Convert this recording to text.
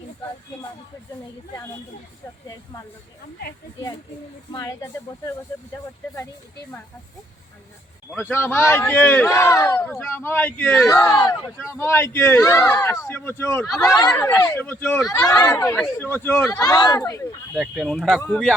কিন্তু আজকে মা বিসর্জন হয়ে গেছে, আনন্দ খুশি সব শেষ মার লগে। এটাই আর কি। মারে যাতে বছর বছর পূজা করতে পারি, এটাই মার কাছে আল্লাহ। মনসা মাইকে, মনসা মাইকে, মনসা মাইকে। আসছে বছর, আসছে বছর, আসছে বছর। দেখতেন ওনারা খুবই।